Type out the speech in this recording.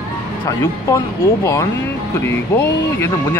자, 6번, 5번, 그리고 얘는 뭐냐?